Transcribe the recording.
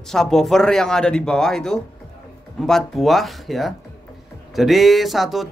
subwoofer yang ada di bawah itu 4 buah ya. Jadi satu